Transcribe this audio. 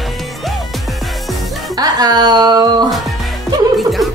Uh-oh.